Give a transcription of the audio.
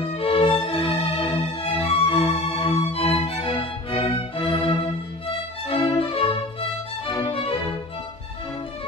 (no speech)